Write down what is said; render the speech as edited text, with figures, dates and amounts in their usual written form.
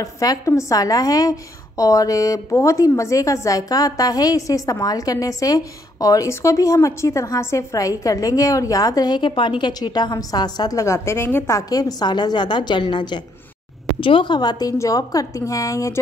Perfect मसाला है और बहुत ही मज़े का जायका आता है इसे इस्तेमाल करने से। और इसको भी हम अच्छी तरह से फ्राई कर लेंगे और याद रहे कि पानी का छींटा हम साथ साथ लगाते रहेंगे ताकि मसाला ज़्यादा जल ना जाए। जो ख़वातीन जॉब करती हैं या जो